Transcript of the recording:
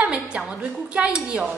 Mettiamo 2 cucchiai di olio.